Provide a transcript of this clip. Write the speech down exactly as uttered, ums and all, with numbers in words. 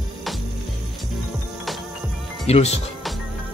이럴 수가.